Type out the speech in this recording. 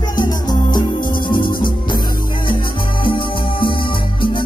(no speech)